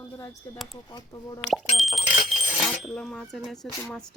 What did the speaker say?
বন্ধুরা, আজকে দেখো কত বড় একটা কাতলা মাছ এনেছে। তো মাছটা।